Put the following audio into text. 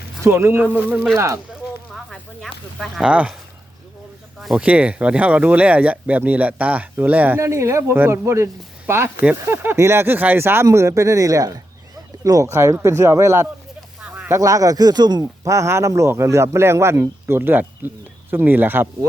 ช่วงนึงมันลาม เอา โอเค วันนี้เฮาก็ดูแลแบบนี้แหละตา ดูแล นั่นนี่แหละ ผมก็บ่ได้ปะ เก็บ นี่แหละคือไข้ 3 มื้อเป็นอันนี้แหละ โรคไข้มันเป็นเชื้อไวรัส หลักๆ ก็คือซุมพาหะนำโรค เหลือบแมลงวันดูดเลือด ซุมนี้แหละครับ